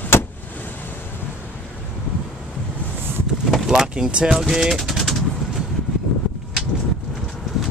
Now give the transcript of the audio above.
Locking tailgate.